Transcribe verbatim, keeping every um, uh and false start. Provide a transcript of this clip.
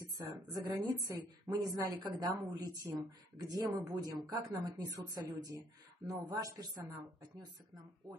За границей мы не знали, когда мы улетим, где мы будем, как к нам отнесутся люди. Но ваш персонал отнесся к нам очень.